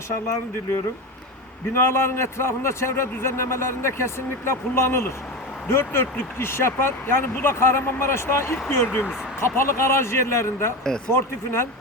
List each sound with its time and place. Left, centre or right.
1.9 s speech: left
9.4 s speech: left